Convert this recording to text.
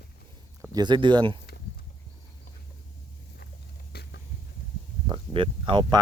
กับเหยื่อไส้เดือน ปักเบ็ดเอาปลา